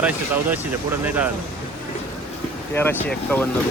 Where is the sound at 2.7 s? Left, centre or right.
Centre.